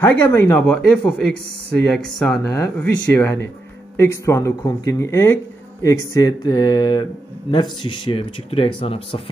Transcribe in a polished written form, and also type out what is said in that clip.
هەگە مەینابا f of x یەکسانە ڤی شێوە هەنێ x توان و کۆمکردنی x x نفسی شێوە بچکتر یەکسانە.